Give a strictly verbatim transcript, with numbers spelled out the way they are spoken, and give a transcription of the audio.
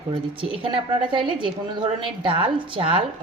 করে দিচ্ছি। এখানে আপনারা চাইলে যে কোনো ধরনের ডাল, চাল।